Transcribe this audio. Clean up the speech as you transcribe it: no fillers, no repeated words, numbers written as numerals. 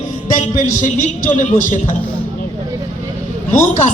দেখবেন সে নির্জনে বসে থাকে, মুখ।